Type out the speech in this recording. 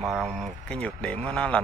Mà một cái nhược điểm của nó là.